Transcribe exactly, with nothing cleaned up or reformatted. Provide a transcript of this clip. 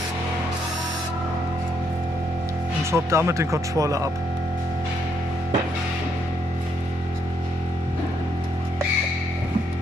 Und schraubt damit den Controller ab.